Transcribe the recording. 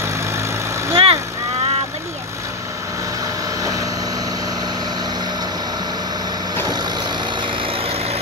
हाँ, बढ़िया।